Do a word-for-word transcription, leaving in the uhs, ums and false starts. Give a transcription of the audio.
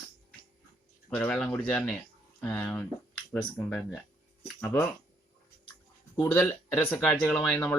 ഒരു വെള്ളം കുടിച്ചാൽ വിശക്കുണ്ടായിരുന്നില്ല. അപ്പോൾ കൂടുതൽ രസക്കാഴ്ചകളുമായി നമ്മൾ.